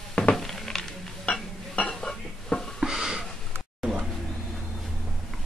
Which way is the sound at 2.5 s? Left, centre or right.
Left.